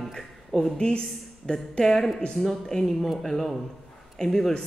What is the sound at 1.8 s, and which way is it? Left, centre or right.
Speech, centre.